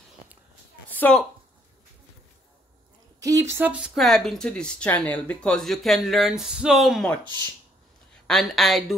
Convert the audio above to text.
So keep subscribing to this channel because you can learn so much. And I do.